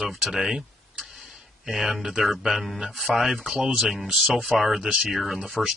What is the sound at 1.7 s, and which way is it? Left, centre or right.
Speech, centre.